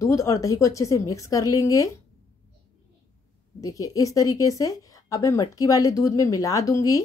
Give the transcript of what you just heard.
दूध और दही को अच्छे से मिक्स कर लेंगे। देखिए इस तरीके से। अब मैं मटकी वाले दूध में मिला दूंगी।